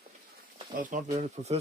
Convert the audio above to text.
That's not very professional.